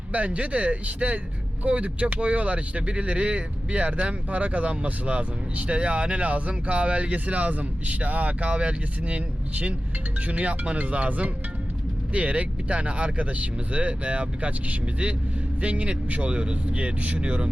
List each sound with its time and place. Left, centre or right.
0.1 s speech: right
16.3 s speech: right